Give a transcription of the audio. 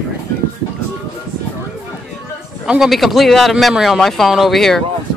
I'm going to be completely out of memory on my phone over here.